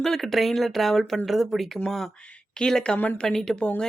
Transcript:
உங்களுக்கு ட்ரெயினில் ட்ராவல் பண்ணுறது பிடிக்குமா? கீழே கமெண்ட் பண்ணிட்டு போங்க.